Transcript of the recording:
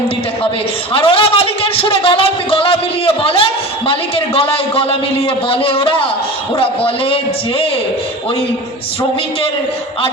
দিতে হবে। আর ওরা মালিকের সুরে গলা গলা মিলিয়ে বলে, মালিকের গলায় গলা মিলিয়ে বলে, ওরা বলে যে ওই শ্রমিকের।